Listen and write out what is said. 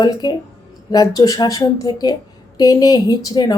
দলকে রাজ্য শাসন থেকে টেনে হিঁচড়ে।